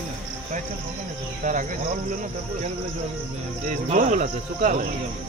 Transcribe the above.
তার আগে জল হলো না, তারপরে এই ভোরবেলাতে সকালে।